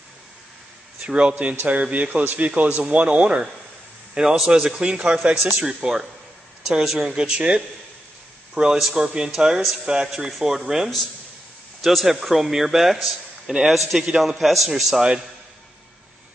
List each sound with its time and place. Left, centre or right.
1.0 s a man's voice: right
4.1 s a man's voice: centre
7.2 s speech: right
9.3 s a man's voice: centre